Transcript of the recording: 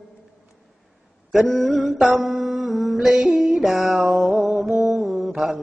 Kính tâm lý đạo muôn phần.